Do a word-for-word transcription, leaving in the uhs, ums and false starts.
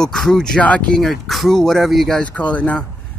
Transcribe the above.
Crew jockeying or crew, whatever you guys call it now.